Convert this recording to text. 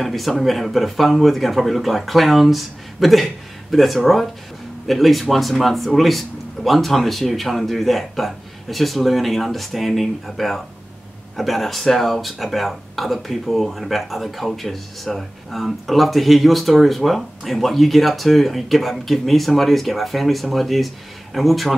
Going to be something we're going to have a bit of fun with. We're going to probably look like clowns, but that's all right. At least once a month, or at least one time this year, we're trying to do that. But it's just learning and understanding about ourselves, about other people, and about other cultures. So I'd love to hear your story as well and what you get up to. Give me some ideas, give our family some ideas, and we'll try and